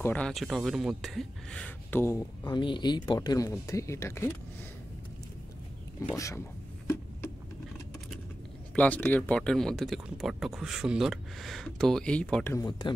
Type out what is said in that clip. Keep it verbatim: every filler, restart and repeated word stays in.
করা আছে টবের মধ্যে। তো আমি এই পটের মধ্যে এটাকে বসাবো, প্লাস্টিকের পটের মধ্যে। দেখুন পটটা খুব সুন্দর। তো এই পটের মধ্যে।